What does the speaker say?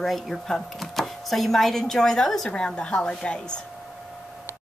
Your pumpkin. So you might enjoy those around the holidays.